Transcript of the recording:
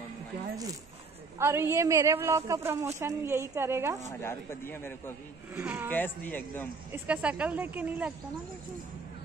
और ये मेरे व्लॉग का प्रमोशन यही करेगा। 1000 रुपये दिया मेरे को अभी। हाँ। कैश दिया एकदम। इसका शकल देख के नहीं लगता ना, लेकिन।